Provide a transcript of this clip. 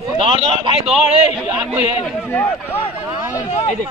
दौड़ दौड़ भाई दौड़, यार कोई है।